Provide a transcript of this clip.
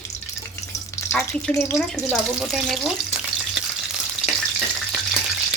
আর কিছু নেব না, শুধু লবঙ্গটাই নেব।